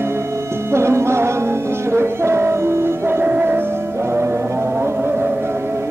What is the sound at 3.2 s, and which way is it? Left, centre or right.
Music, right.